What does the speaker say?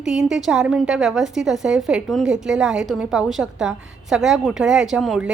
3 ते 4 मिनटं व्यवस्थित असं हे फेटून घेतलेलं आहे. तुम्ही पाहू शकता सगळ्या गुठळ्या याच्या मोडले.